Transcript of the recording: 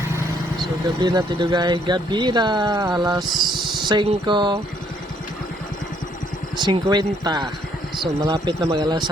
So gabi na tidugay, gabi na alas 5:50. So malapit na mag alas.